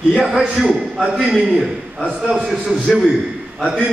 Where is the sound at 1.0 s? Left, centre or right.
Right.